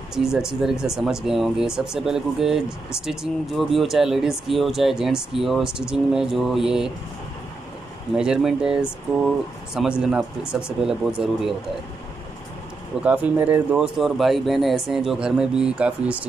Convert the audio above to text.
चीज़ अच्छी तरीके से समझ गए होंगे। सबसे पहले क्योंकि स्टिचिंग जो भी हो, चाहे लेडीज़ की हो चाहे जेंट्स की हो, स्टिचिंग में जो ये मेजरमेंट है इसको समझ लेना सबसे पहले बहुत ज़रूरी होता है। तो काफ़ी मेरे दोस्त और भाई बहन ऐसे हैं जो घर में भी काफ़ी।